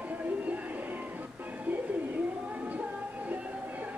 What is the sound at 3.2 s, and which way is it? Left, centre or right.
Music, right.